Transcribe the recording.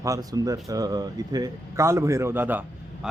फार सुंदर इथे कालभैरव दादा.